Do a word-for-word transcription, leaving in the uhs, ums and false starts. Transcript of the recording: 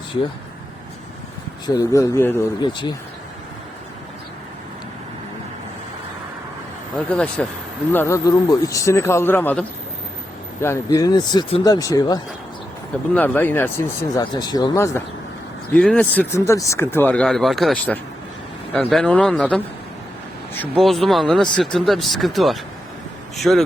Geçiyor. Şöyle gölgeye doğru geçeyim. Arkadaşlar bunlar da durum bu. İkisini kaldıramadım. Yani birinin sırtında bir şey var. Ya bunlar da inersin insin zaten şey olmaz da. Birinin sırtında bir sıkıntı var galiba arkadaşlar. Yani ben onu anladım. Şu boz dumanlının sırtında bir sıkıntı var. Şöyle.